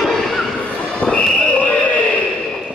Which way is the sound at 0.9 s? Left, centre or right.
Left.